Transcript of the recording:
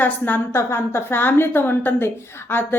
చేస్తుంది, అంత అంత ఫ్యామిలీతో ఉంటుంది.